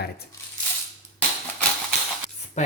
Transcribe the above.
Перець.